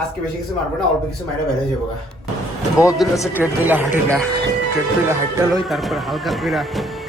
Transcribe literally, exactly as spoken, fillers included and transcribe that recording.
আজকে বেশি কিছু মারবো না, অল্প কিছু মাইরা বের হয়ে যাবো গা। বহুত দিন আছে ট্রেডমিলে হাঁটি না, ট্রেডমিলে হাঁটতে লই, তারপরে হালকা করে।